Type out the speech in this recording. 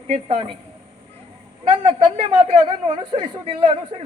ಇರ್ತಾನೆ. ನನ್ನ ತಂದೆ ಮಾತ್ರ ಅದನ್ನು ಅನುಸರಿಸುವುದಿಲ್ಲ.